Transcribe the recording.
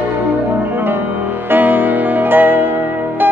(no speech)